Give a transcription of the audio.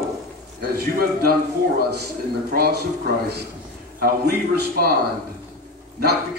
As you have done for us in the cross of Christ, how we respond, not because